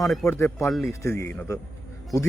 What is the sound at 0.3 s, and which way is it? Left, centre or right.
A man's voice, left.